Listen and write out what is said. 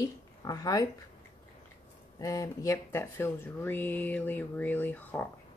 I hope. Yep, that feels really, really hot.